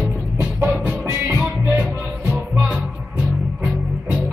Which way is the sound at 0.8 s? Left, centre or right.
Right.